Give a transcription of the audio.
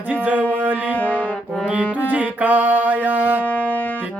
झिजवली कोगी तुझी काया. ती.